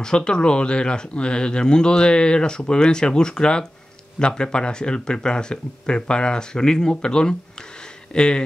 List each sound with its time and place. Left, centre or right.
0.0 s speech: centre